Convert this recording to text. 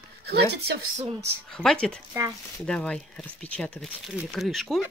Хватит все всунуть. Хватит? Да. Давай распечатывать. Открыли крышку.